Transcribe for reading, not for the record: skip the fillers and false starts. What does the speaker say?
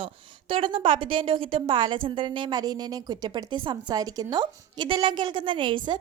തുടർന്ന് ബബിതയും രോഹിത്തും ബാലചന്ദ്രനെയും അലീനയെയും കുറ്റപ്പെടുത്തി സംസാരിക്കുന്നു. ഇതെല്ലാം കേൾക്കുന്ന നേഴ്സ്